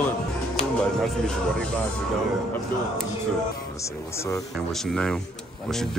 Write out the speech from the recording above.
Cool, nice to meet you, bro. Have a good one. You too. I say, what's up? And what's your name? What you do?